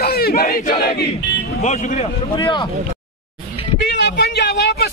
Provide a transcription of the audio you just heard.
नहीं चलेगी। बहुत शुक्रिया, शुक्रिया। पीला पंजा वापस।